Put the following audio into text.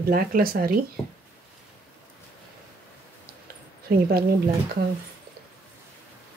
Black colour saree. So இங்கே பாருங்கள், பிளாக்காக.